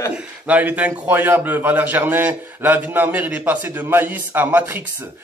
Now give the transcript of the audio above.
Non, il était incroyable, Valère Germain. La vie de ma mère, il est passé de maïs à Matrix.